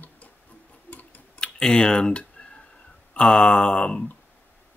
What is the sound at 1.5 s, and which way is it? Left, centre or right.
Speech, centre.